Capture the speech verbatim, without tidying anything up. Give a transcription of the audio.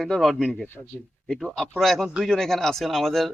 Rod Miniket. একটু আপনারা এখন দুইজন এখানে আছেন আমাদের।